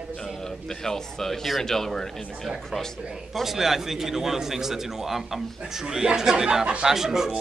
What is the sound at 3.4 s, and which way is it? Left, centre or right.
A man's voice, centre.